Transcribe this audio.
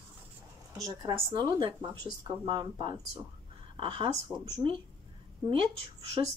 Że krasnoludek ma wszystko w małym palcu. A hasło brzmi: mieć wszystko.